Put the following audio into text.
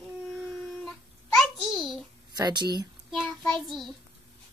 Fudgy. Fudgy. Yeah, fudgy.